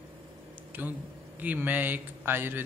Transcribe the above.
क्योंकि मैं एक आयुर्वेदिक।